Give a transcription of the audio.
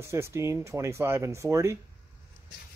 15, 25, and 40.